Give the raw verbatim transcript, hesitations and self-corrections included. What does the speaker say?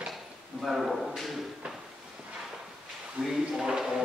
No matter what we do. We are all.